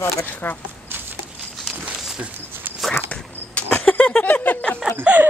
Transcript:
A bunch of crap. Crap.